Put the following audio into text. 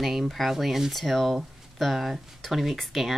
Name probably until the 20-week scan.